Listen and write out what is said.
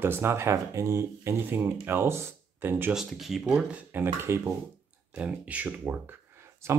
Does not have anything else than just the keyboard and a cable, then it should work. Some